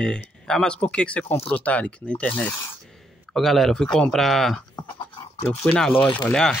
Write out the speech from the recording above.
Ah, mas por que que você comprou, Tarek, na internet? Ó, galera, eu fui comprar... Eu fui na loja olhar.